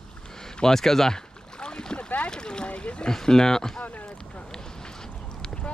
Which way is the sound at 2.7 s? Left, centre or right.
Left.